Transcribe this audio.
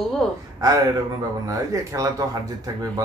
আর এটা কোনো ব্যাপার না, এই যে খেলা তো হার জিত থাকবে।